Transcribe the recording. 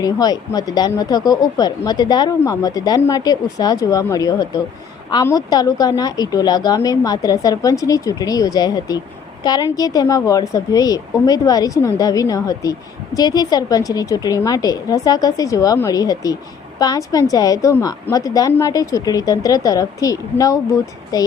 હોય મતદાન મથકો ઉપર મતદારોમાં મતદાન માટે ઉત્સાહ જોવા મળ્યો હતો. આમોદ તાલુકાના ઇટોલા ગામે માત્ર સરપંચની ચૂંટણી યોજાઈ હતી, કારણ કે તેમાં વોર્ડ સભ્યોએ ઉમેદવારી જ નોંધાવી ન હતી, જેથી સરપંચની ચૂંટણી માટે રસાકસી જોવા મળી હતી. પાંચ પંચાયતોમાં મતદાન માટે ચૂંટણી તંત્ર તરફથી 9 બૂથ તૈયાર.